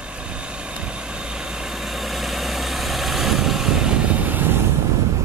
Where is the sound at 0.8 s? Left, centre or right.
Centre; by 4.4 s right.